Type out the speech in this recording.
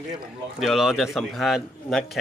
เดี๋ยวเราจะสัมภาษณ์นักแข่ง